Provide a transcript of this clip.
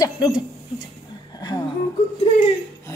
रुक जा, रुक जा। हाँ। कुत्ते।